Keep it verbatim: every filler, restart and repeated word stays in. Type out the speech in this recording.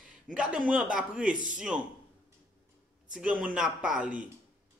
M gade mwen anba presyon. Ti granmoun nan ap pale.